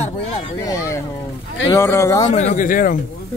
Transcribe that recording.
Lo rogamos y no quisieron.